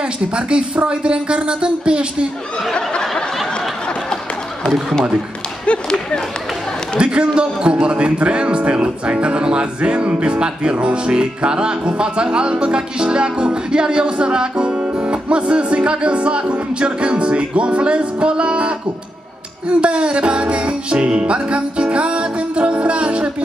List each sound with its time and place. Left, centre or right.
0.0 s speech: right
5.7 s a sound: left
7.0 s speech: right
9.8 s music: right
10.4 s speech: right
19.7 s music: right